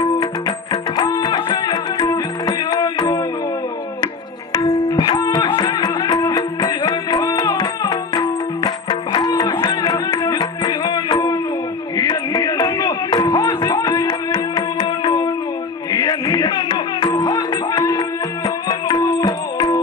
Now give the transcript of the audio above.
ಭಾಷೆಯ ಇತ್ತಿಹನು, ಭಾಷೆಯ ಇತ್ತಿಹನು, ಭಾಷೆಯ ಇತ್ತಿಹನು, ಎನ್ನನ್ನು ಹಾಸಿಗೆಯನ್ನುವನು, ಎನ್ನನ್ನು ಹಾಸಿಗೆಯನ್ನುವನು.